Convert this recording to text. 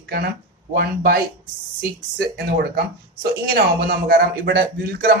1/6 എന്ന് കൊടുക്കാം. സോ ഇങ്ങനെ ആകുമ്പോൾ നമുക്കറിയാം ഇവിടെ വിൽക്രം.